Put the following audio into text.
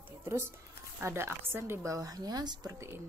Terus ada aksen di bawahnya seperti ini.